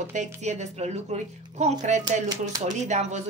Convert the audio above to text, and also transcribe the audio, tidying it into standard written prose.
Protecție, despre lucruri concrete, lucruri solide. Am văzut.